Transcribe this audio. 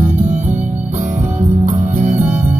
(no speech)